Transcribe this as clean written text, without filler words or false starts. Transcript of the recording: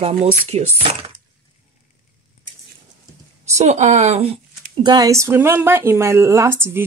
Moschus. So guys, remember in my last